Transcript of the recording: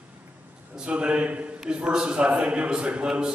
And so these verses, I think, give us a glimpse.